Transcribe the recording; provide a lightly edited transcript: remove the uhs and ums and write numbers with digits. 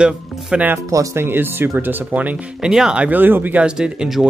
The FNAF Plus thing is super disappointing. And yeah, I really hope you guys did enjoy.